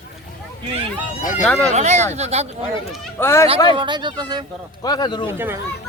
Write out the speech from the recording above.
কি? কয় খাই ধরুন।